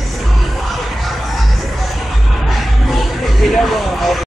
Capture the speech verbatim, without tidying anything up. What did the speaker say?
Ele é o.